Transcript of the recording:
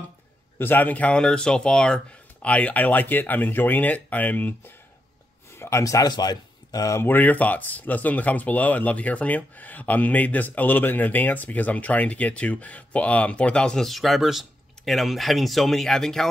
This advent calendar so far, I like it. I'm enjoying it. I'm satisfied. What are your thoughts? Let us know in the comments below. I'd love to hear from you. I made this a little bit in advance because I'm trying to get to 4,000 subscribers, and I'm having so many advent calendars.